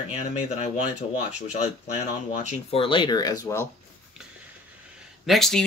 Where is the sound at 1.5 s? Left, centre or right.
Left.